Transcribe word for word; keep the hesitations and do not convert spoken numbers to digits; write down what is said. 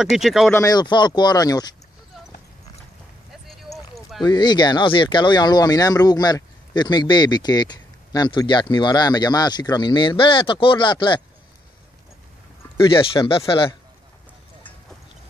A kicsike oda megy, a falkó aranyos. Igen, azért kell olyan ló, ami nem rúg, mert ők még bébikék. Nem tudják, mi van, rámegy a másikra, mint én. Be lehet a korlát le! Ügyesen befele.